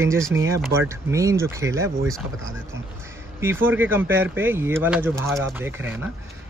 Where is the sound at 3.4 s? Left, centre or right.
Centre.